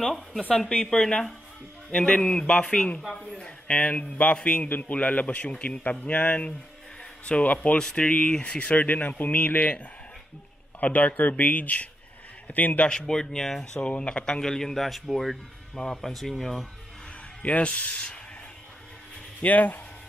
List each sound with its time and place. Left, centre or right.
0.5 s speech: centre
1.9 s a man's voice: left
4.6 s a man's voice: left
10.8 s speech: left
12.8 s speech: centre
13.7 s speech: left
17.4 s a man's voice: left
19.4 s speech: left